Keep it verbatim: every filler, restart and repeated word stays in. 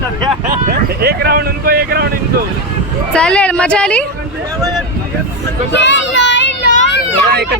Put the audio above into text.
एक राउंड उनको, एक राउंड इनको. चालेल, मजा आली.